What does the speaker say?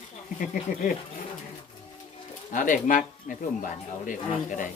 เอาเลขมักแม่ทุ่มบาดนี้เอาเลขมักก็ได้